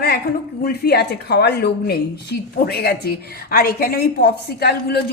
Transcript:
এখনো কুলফি আছে, খাওয়ার লোক নেই, শীত পড়ে গেছে। আর এখানে ওই পপসিকালগুলো।